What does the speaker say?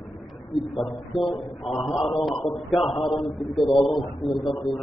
ఈ పథ్యం ఆహారం, అపథ్యాహారం తింటే రోగం వస్తుందంటారు.